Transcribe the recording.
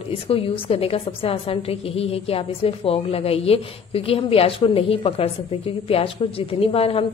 इसको यूज़ करने का सबसे आसान ट्रिक यही है कि आप इसमें फॉग लगाइए, क्योंकि हम प्याज को नहीं पकड़ सकते, क्योंकि प्याज को जितनी बार हम